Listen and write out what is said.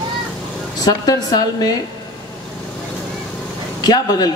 70 साल में क्या बदल।